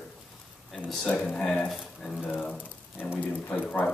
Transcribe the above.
in the second half, and we didn't play quite.